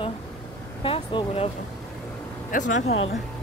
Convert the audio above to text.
Pastor or whatever. That's what I call him.